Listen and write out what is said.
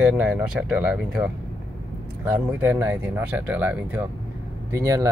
Tên này nó sẽ trở lại bình thường. Ấn mũi tên này thì nó sẽ trở lại bình thường. Tuy nhiên là.